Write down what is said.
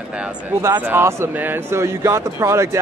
10,000. Well, that's awesome, man. So you got the product